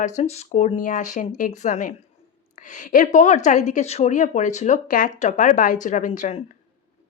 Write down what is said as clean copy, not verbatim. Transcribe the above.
Score নিয়ে আসেন এক্সামে। এরপর চারিদিকে ছড়িয়ে পড়েছিল ক্যাট টপার বাইজু রবীন্দ্রন।